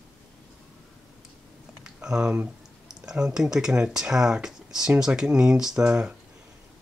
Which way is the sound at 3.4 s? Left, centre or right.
Centre.